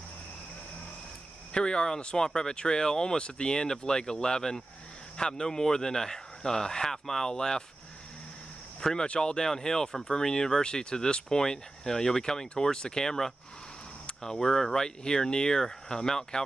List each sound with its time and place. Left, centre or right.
1.5 s speech: left
2.1 s speech: left
7.3 s speech: left
9.0 s speech: left
9.5 s speech: centre